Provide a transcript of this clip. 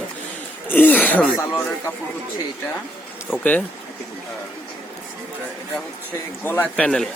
সালোয়ারের কাপড় হচ্ছে এটা। ওকে। এটা হচ্ছে গলায় প্যানেল।